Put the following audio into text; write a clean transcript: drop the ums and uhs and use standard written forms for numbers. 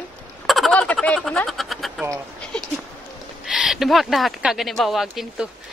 Mual ke pe kunan. Dumbahak dahak kagane bawag tintu.